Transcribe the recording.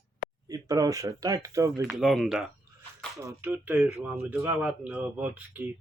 I proszę, tak to wygląda. O, tutaj już mamy dwa ładne owocki.